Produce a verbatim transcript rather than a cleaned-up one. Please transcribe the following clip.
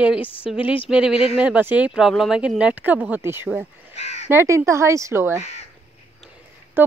इस विलेज, मेरे विलेज में बस यही प्रॉब्लम है कि नेट का बहुत इशू है, नेट इंतहाई स्लो है। तो।